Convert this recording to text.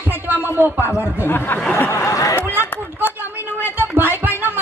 ખેંચવામાં બહુ પાવર છે. ઓલા કુટકો જમીન હોય તો ભાઈ ભાઈનો.